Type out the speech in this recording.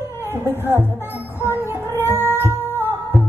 จะไม่ฆ่าฉัน แต่คนอย่างเรา